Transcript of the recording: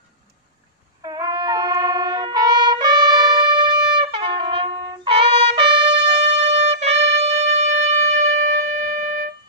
(no speech)